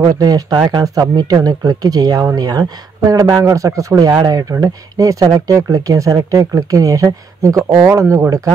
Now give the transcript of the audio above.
കൊടുത്തതിന് ശേഷം താഴെ കാണാൻ സബ്മിറ്റ് ഒന്ന് ക്ലിക്ക് ചെയ്യാവുന്നതാണ്. അപ്പോൾ നിങ്ങളുടെ ബാങ്ക് അവിടെ സക്സസ്ഫുള്ളി ആഡ് ആയിട്ടുണ്ട്. ഇനി സെലക്ട് ക്ലിക്ക് ചെയ്യാം. സെലക്ട് ക്ലിക്ക് ചെയ്തതിന് ശേഷം നിങ്ങൾക്ക് ഓൾ എന്ന് കൊടുക്കാം.